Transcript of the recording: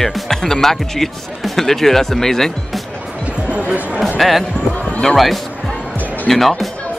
Here, the mac and cheese, literally that's amazing. And the rice, you know.